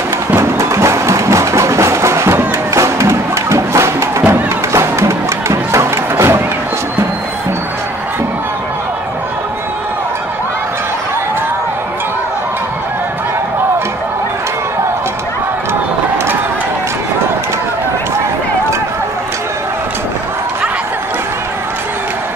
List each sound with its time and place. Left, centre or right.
0.4 s music: right